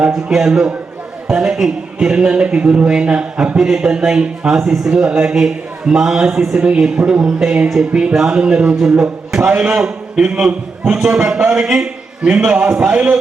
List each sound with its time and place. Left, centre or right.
0.1 s speech: centre
9.5 s a man's voice: right
9.7 s a man's voice: centre